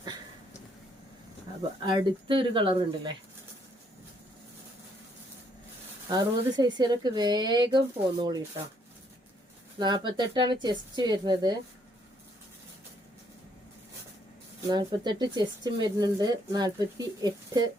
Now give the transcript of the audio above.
അപ്പൊ അടുത്തൊരു കളർ ഉണ്ടല്ലേ? 60 സൈസുകാരൊക്കെ വേഗം പോന്നോളി കേട്ടോ. 48 ആണ് ചെസ്റ്റ് വരുന്നത്. 48 ചെസ്റ്റും വരുന്നുണ്ട്. 48.